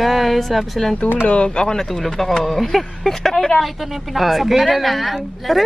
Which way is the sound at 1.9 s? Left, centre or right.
Centre.